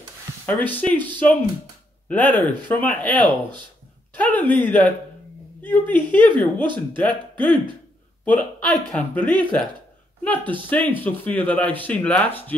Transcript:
I received some letters from my elves telling me that your behavior wasn't that good. But I can't believe that. Not the same Sophia that I seen last year.